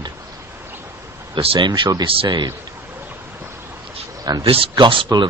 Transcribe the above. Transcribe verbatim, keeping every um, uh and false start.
the same shall be saved. And this gospel of